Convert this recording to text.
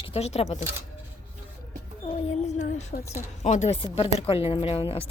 Теж треба десь. О, я не знаю, що це. О, дивись, тут бордер коллі намальовано.